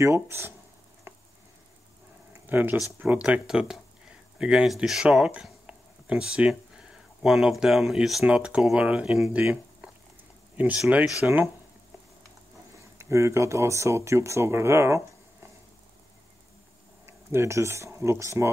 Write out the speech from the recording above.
Tubes. They're just protected against the shock. You can see one of them is not covered in the insulation. We've got also tubes over there. They just look small.